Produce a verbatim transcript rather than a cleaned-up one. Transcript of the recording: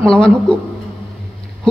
Melawan hukum.